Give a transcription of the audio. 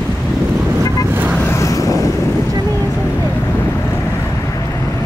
Jimmy is in.